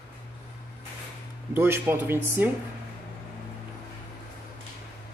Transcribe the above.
2.25.